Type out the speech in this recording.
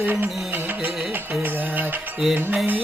நீ இருக்கிறாய் என்னை.